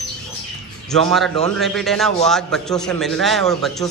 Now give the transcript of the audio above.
जो हमारा don rabbit है ना, वो आज बच्चों से मिल रहा है और बच्चों।